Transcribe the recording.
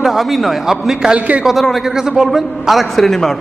আমি নয়, আপনি কালকে এই কথাটা অনেকের কাছে বলবেন, আর এক শ্রেণীর মানুষ।